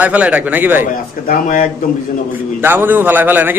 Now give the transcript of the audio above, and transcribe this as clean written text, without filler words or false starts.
ফেলাই ডাকবে নাকি ভাই? আজকে দাম একদম রিজনেবল দিব। দামও দিব ফালাই ফেলাই নাকি?